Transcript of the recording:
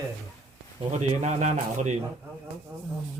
โอ้พอดีหน้าหนาวพอดีนะ เอาเอาเอาเอา